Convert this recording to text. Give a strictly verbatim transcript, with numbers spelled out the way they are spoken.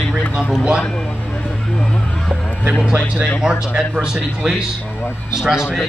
Reel number one. They will play today March Edinburgh City Police, Strathspey.